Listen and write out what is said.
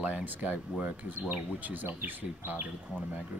Landscape work as well, which is obviously part of the Quantum Agri.